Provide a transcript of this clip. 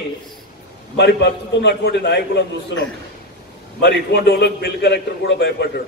మరి బతుకుతున్నటువంటి నాయకులను చూస్తున్నాం. మరి ఇటువంటి వాళ్ళకి బిల్ కలెక్టర్ కూడా భయపడ్డాడు.